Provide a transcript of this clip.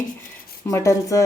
मटनचं.